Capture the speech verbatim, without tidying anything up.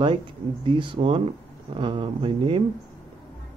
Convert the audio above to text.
Like this one, uh, my name.